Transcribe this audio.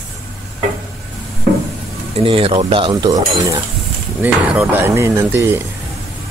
Ini roda untuk remnya. Ini roda ini nanti.